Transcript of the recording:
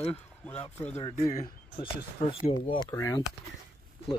Without further ado, let's just first do a walk around.